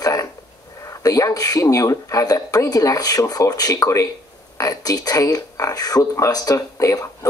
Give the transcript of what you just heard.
Then, the young she-mule had a predilection for chicory, a detail a shrewd master never.